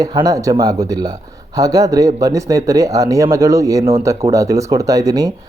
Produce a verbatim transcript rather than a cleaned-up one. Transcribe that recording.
ಹಣ ಜಮಾ ಆಗೋದಿಲ್ಲ. ಹಾಗಾದರೆ ಬನ್ನಿ ಸ್ನೇಹಿತರೆ, ಆ ನಿಯಮಗಳು ಏನು ಅಂತ ಕೂಡ ತಿಳಿಸ್ಕೊಡ್ತಾ ಇದ್ದೀನಿ.